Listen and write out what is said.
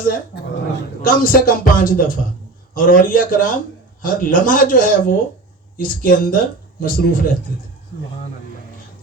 है? कम से कम 5 दफ़ा। और औलिया कराम हर लम्हा जो है वो इसके अंदर मसरूफ़ रहते थे।